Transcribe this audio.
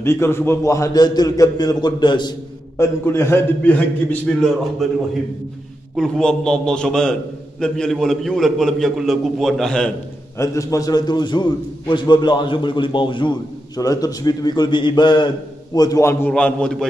Bika subhan muhadatil kamil muqaddas an kulli hadid bihaqqi bismillahirrahmanirrahim. Qul huwallahu samad, lam yalid wa lam yulad wa lam yakul lahu kufuwan ahad. Hadis masalatul usul wa sebab al-azam li kulli mawzul. Salatu tasbitu bi qalbi iman wa tu'al Quran wa.